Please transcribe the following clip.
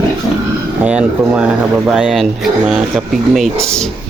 Ayan po, mga kababayan, mga kapigmates.